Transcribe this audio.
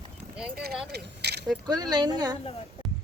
ఎక్కువ లైన్గా.